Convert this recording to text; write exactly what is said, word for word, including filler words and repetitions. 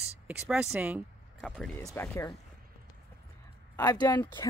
Expressing, look how pretty it is back here. I've done